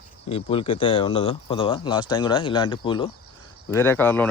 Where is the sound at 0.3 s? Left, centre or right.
Centre.